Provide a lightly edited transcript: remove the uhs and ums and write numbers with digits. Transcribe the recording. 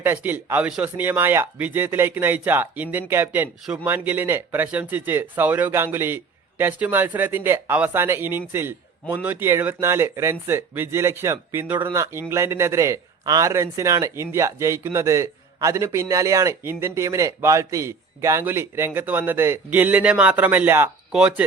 ടെസ്റ്റിൽ അവിശ്വസനീയമായ വിജയത്തിലേക്ക് നയിച്ച Indian captain Shubman ഗില്ലിനെ പ്രശംസിച്ച് Sourav Ganguly. Test മത്സരത്തിന്റെ അവസാന ഇന്നിംഗ്സിൽ 374 റൺസ് വിജയലക്ഷ്യം പിന്തുടർന്ന ഇംഗ്ലണ്ടിനെതിരെ 6 റൺസിനാണ് ഇന്ത്യ ജയിക്കുന്നത്. അതിനു പിന്നാലെയാണ് ഇന്ത്യൻ ടീമിനെ വാഴ്ത്തി ഗാംഗുലി രംഗത്ത് വന്നത്. ഗില്ലിനെ മാത്രമല്ല, കോച്ച്